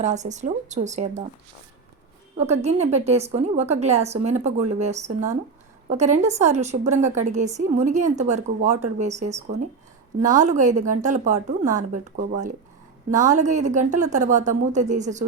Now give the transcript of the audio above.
ప్రాసెస్లో చూసేద్దాం. ఒక గిన్నె పెట్టేసుకొని ఒక గ్లాసు మినపగుళ్ళు వేస్తున్నాను. ఒక 2 సార్లు శుభ్రంగా కడిగేసి మునిగేంత వరకు వాటర్ వేసేసుకొని 4-5 గంటల పాటు నానబెట్టుకోవాలి. 4-5 గంటల తర్వాత మూత తీసి.